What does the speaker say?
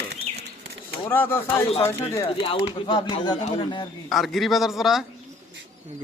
ওরা তো চাই 600 টাকা, পাবলিক যাতে করে নেয় আর কি। আর গিরিবাজার জোড়া?